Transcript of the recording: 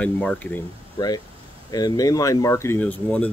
Marketing, right? And mainline marketing is one of